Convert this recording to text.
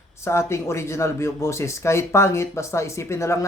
Sa ating original boses. Kahit pangit, basta isipin na lang.